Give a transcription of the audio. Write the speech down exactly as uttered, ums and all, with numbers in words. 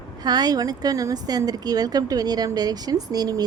Hi, vanakkam, నమస్తే అందరికీ. Welcome to Veniram directions. నేను మీ.